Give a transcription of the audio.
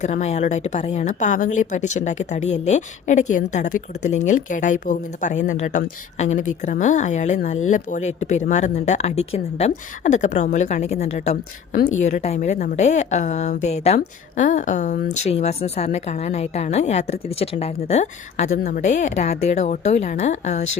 വിക്രം അയാളോടായിട്ട് പറയാണ്, പാവങ്ങളെ പറ്റിച്ചുണ്ടാക്കിയ തടിയല്ലേ, ഇടയ്ക്ക് ഒന്ന് തടവി കൊടുത്തില്ലെങ്കിൽ കേടായി പോകുമെന്ന് പറയുന്നുണ്ട് കേട്ടോ. അങ്ങനെ വിക്രം അയാളെ നല്ല പോലെ ഇട്ട് പെരുമാറുന്നുണ്ട്, അടിക്കുന്നുണ്ട്. അതൊക്കെ പ്രോമോയിൽ കാണിക്കുന്നുണ്ട് കേട്ടോ. ഈ ഒരു ടൈമിൽ നമ്മുടെ വേദ ശ്രീനിവാസൻ സാറിനെ കാണാനായിട്ടാണ് യാത്ര തിരിച്ചിട്ടുണ്ടായിരുന്നത്. അതും നമ്മുടെ രാധയുടെ ഓട്ടോയിലാണ്.